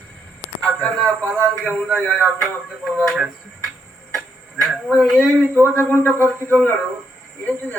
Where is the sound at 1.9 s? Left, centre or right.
Centre.